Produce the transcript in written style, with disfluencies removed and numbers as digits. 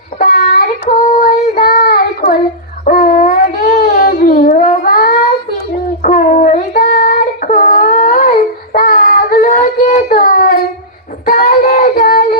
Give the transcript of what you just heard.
দ্বার খোল, দ্বার খোল, ওরে গৃহবাসী, খোল দ্বার খোল, লাগলো যে দোল, স্থলে জলে।